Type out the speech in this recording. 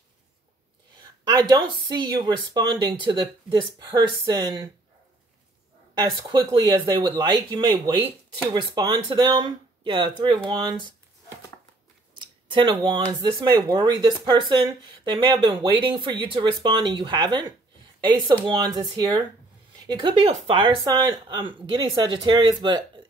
I don't see you responding to this person as quickly as they would like. You may wait to respond to them. Yeah, Three of Wands, Ten of Wands. This may worry this person. They may have been waiting for you to respond and you haven't. Ace of Wands is here. It could be a fire sign. I'm getting Sagittarius, but